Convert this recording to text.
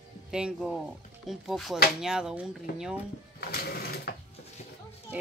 Tengo un poco dañado un riñón.